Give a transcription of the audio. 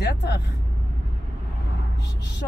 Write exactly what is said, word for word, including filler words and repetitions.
dertig. Zo.